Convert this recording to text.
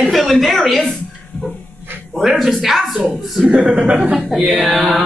And Phil and Darius, well, they're just assholes. Yeah.